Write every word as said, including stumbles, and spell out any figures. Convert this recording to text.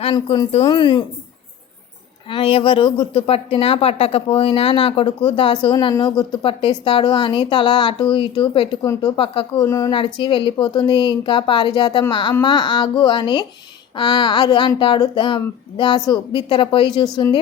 అనుకుంటూ ఎవరు గుర్తుపట్టినా పట్టకపోయినా నా కొడుకు దాసు నన్ను గుర్తుపట్టేస్తాడు అని తల అటు ఇటు పెట్టుకుంటూ పక్కకు నడిచి వెళ్ళిపోతుంది. ఇంకా పారిజాతం అమ్మ ఆగు అని అంటాడు దాసు. బిత్తరపోయి చూస్తుంది.